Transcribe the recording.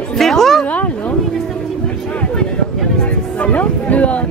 Ferro? Le A, là. Le A.